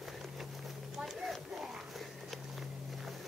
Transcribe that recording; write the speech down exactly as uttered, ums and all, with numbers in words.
What is that?